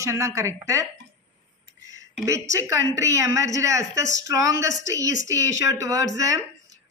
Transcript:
தான் correct. Which country emerged as the strongest East Asia towards the